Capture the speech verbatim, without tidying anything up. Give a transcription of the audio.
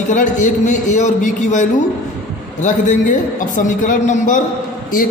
समीकरण एक में ए और बी की वैल्यू रख देंगे। अब समीकरण नंबर एक।